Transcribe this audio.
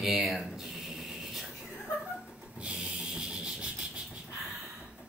Again.